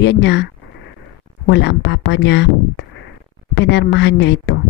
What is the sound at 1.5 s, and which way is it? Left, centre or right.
Speech, left.